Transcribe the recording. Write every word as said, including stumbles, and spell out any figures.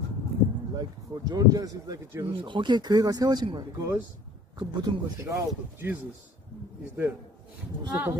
Like for Georgia, it's like a Jerusalem. 음, 거기에 교회가 세워진 거예요. Because 그 묻은 곳에. Shroud of Jesus is there. Ah.